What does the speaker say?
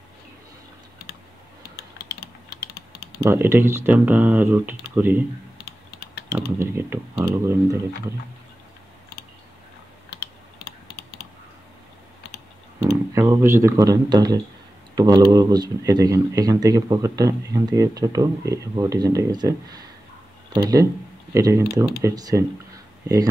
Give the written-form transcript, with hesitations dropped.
বা এটাকে যদি আমরা রোটেট করি, আপনাদেরকে একটু ভালো করে আমি দেখাতে পারি। এভাবে যদি করেন তাহলে একটু ভালোভাবে বুঝবেন। এই দেখেন এখান থেকে পকেটটা এখান থেকে ছোট, এভাবে ডিজাইনটা গেছে, তাহলে এটা কিন্তু সেম। এখান।